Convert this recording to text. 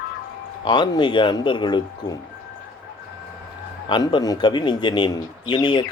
ஆன்மீக அன்பர்களுக்கும் அன்பன் கவிநெஞ்சனின் இனிய.